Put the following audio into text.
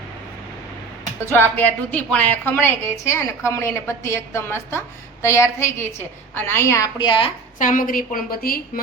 જો આપણી આ દૂધી પણ અહીંયા ખમણાઈ ગઈ છે અને ખમણીને બધી એકદમ મસ્ત તૈયાર થઈ ગઈ છે. અને અહીંયા આપણી આ સામગ્રી પણ બધી.